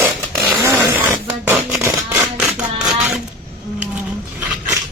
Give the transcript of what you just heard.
শাক ভাজি, মাছ, ডাল।